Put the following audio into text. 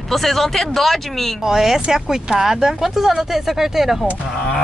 Vocês vão ter dó de mim. Ó, essa é a coitada. Quantos anos tem essa carteira, Rô? Ah,